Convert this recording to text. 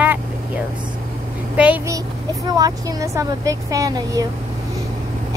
Videos. Gravy, if you're watching this, I'm a big fan of you.